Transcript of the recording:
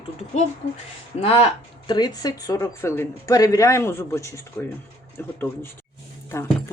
У духовку на 30-40 хвилин. Перевіряємо зубочисткою готовність. Так.